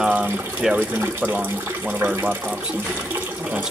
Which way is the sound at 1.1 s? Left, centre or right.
Right.